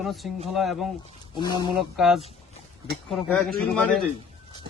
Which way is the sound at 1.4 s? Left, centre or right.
Centre.